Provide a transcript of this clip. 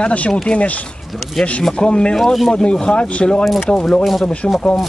ליד השירותים יש מקום מאוד מאוד מיוחד שלא ראינו אותו ולא רואים אותו בשום מקום.